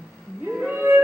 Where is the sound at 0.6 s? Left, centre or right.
Right.